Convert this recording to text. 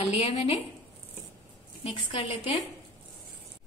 लिया है मैंने, मिक्स कर लेते हैं।